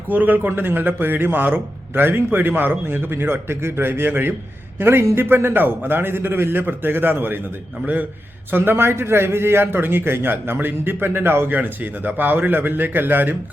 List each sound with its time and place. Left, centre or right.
0.1 s a man's voice: right
8.4 s a man's voice: right